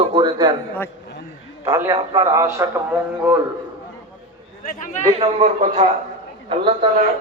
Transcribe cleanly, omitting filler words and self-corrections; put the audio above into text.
করে দেন, তাহলে আপনার আশাটা মঙ্গল। 2 নম্বর কথা, আল্লাহ তাআলা।